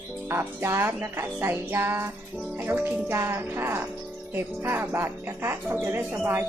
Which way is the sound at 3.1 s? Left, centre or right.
Right.